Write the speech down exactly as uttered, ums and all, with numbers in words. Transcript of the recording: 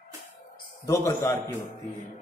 दो प्रकार की होती है।